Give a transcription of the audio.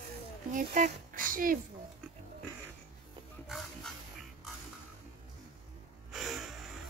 Nie tak krzywo.